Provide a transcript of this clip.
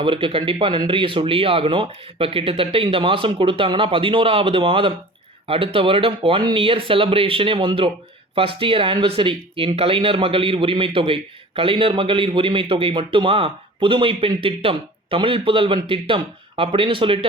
அவருக்கு கண்டிப்பாக நன்றியை சொல்லியே ஆகணும். இப்போ கிட்டத்தட்ட இந்த மாதம் கொடுத்தாங்கன்னா 11வது மாதம், அடுத்த வருடம் 1 இயர் செலப்ரேஷனே வந்துடும். First year anniversary இன் கலைஞர் மகளிர் உரிமை தொகை. கலைஞர் மகளிர் உரிமை தொகை மட்டுமா? புதுமை பெண் திட்டம், தமிழ் புதல்வன் திட்டம் அப்படின்னு சொல்லிட்டு.